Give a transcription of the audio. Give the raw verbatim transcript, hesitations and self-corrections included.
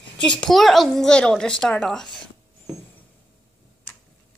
Just pour a little to start off.